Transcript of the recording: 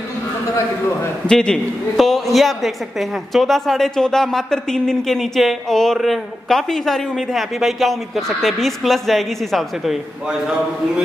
15 kilo है। जी जी, तो ये आप देख सकते हैं 14 14.5 मात्र 3 दिन के नीचे, और काफ़ी सारी उम्मीद है। हैप्पी भाई क्या उम्मीद कर सकते हैं, 20 प्लस जाएगी इस हिसाब से तो ये। भाई साहब।